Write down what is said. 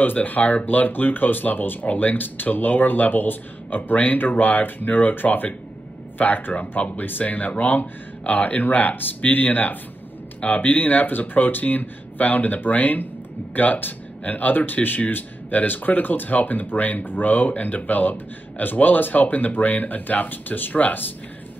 That higher blood glucose levels are linked to lower levels of brain-derived neurotrophic factor. I'm probably saying that wrong. In rats, BDNF. BDNF is a protein found in the brain, gut, and other tissues that is critical to helping the brain grow and develop, as well as helping the brain adapt to stress.